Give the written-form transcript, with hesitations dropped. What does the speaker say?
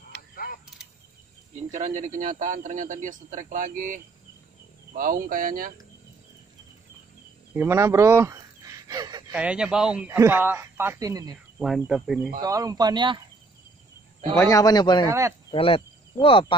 Mantap. Inceran jadi kenyataan, ternyata dia strike lagi. Baung kayaknya. Gimana, bro? Kayaknya baung apa patin ini. Mantap ini. Soal umpannya. Umpannya apa nih umpannya? Pelet. Pelet. Wah,